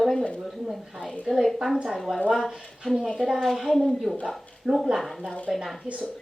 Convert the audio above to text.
ไม่เหมือนอยู่ที่เมืองไทย ก็เลยตั้งใจไว้ว่าทำยังไงก็ได้ให้มันอยู่กับลูกหลานเราไปนานที่สุด